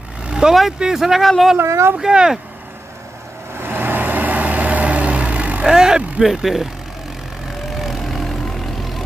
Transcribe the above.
तो भाई तीसरे का लो लगेगा अब के। ए बेटे।